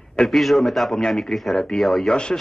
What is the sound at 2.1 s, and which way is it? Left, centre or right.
Speech, left.